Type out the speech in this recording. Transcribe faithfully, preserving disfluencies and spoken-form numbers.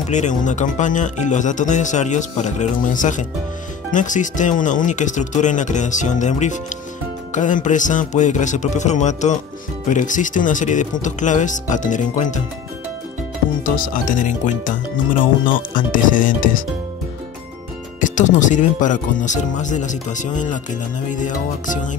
Cumplir en una campaña y los datos necesarios para crear un mensaje. No existe una única estructura en la creación de brief. Cada empresa puede crear su propio formato, pero existe una serie de puntos claves a tener en cuenta. Puntos a tener en cuenta. Número uno. Antecedentes. Estos nos sirven para conocer más de la situación en la que la nueva idea o acción a